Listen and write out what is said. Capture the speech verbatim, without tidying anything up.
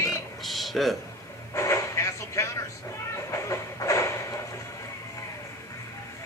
Shit. Castle counters.